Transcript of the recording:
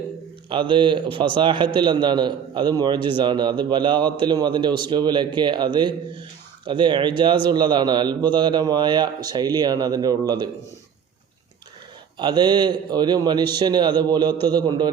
അത് ഫസാഹത്തിൽ എന്താണ്, അത് മുഅ്ജിസാണ്. അത് ബലാഗത്തിലും അതിന്റെ ഉസ്ലൂബിലൊക്കെ അത് ഇജാസ് ഉള്ളതാണ്, അത്ഭുതകരമായ ശൈലിയാണ് അതിന്റെ ഉള്ളത്. അത് ഒരു മനുഷ്യന് അതുപോലത്തത് കൊണ്ടുവരാൻ.